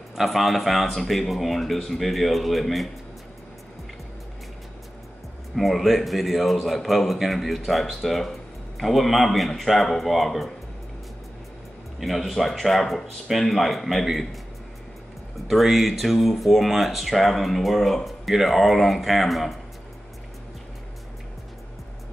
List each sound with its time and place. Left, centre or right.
0.1 s a man's voice: centre
5.6 s a man's voice: centre
12.0 s a man's voice: centre
15.4 s a man's voice: centre